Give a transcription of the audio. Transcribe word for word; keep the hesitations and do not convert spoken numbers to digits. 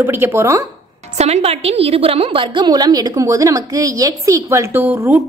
கண்டுபிடிக்க போறோம். சமன்பாட்டின் இருபுறமும் வர்க்க மூலம் எடுக்கும்போது நமக்கு x equal to root.